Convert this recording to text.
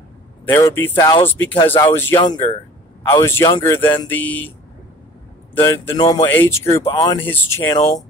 There would be fouls because I was younger. I was younger than the normal age group on his channel.